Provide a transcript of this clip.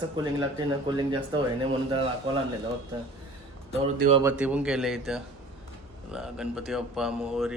Cooling लागते ना, cooling जास्त होय नाही म्हणून त्याला दाखवायला आणलेलं फक्त. तर दिवाबत्ती पण केले इथं. गणपती बाप्पा मोरया.